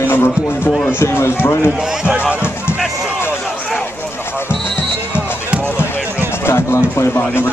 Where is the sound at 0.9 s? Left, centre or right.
Left.